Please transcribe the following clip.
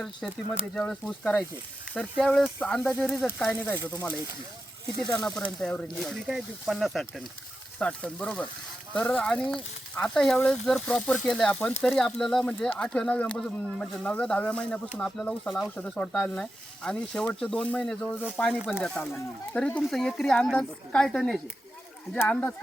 शेतीमध्ये ज्यावेळेस ऊस करायचे तर त्यावेळेस अंदाजे रिझल्ट काय निघायचं तुम्हाला एकरी? किती टनापर्यंत ॲव्हरेज? एकरी काय 50-60 टन. 60 टन, बरोबर. तर आणि आता ह्यावेळेस जर प्रॉपर केलं आपण तरी आपल्याला म्हणजे आठव्या नवव्यापासून, म्हणजे नवव्या दहाव्या महिन्यापासून आपल्याला ऊसाला औषधं सोडता आलं नाही आणि शेवटचे 2 महिने जवळजवळ पाणी पण देता आलं नाही, तरी तुमचं एकरी अंदाज काय टनेज आहे? म्हणजे अंदाज?